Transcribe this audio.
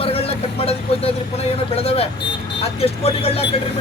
ಮರಗಳನ್ನ ಕಟ್ ಮಾಡೋದಕ್ಕೆ ಹೋಗ್ತಾ ಇದ್ರಿ, ಪುನಃ ಏನೋ ಬೆಳೆದವೆ, ಅದಕ್ಕೆ ಎಷ್ಟು ಕೋಟಿಗಳನ್ನ ಹಾಕೊಂಡ್ರಿ?